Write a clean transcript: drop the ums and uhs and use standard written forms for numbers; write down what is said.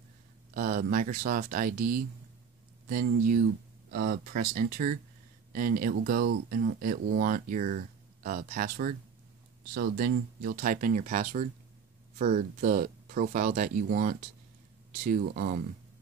Microsoft ID, then you press enter, and it will go and it will want your password. So then you'll type in your password for the profile that you want to.